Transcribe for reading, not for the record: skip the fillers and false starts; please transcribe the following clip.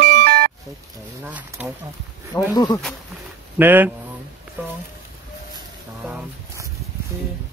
หนึ่ง สอง สาม สี่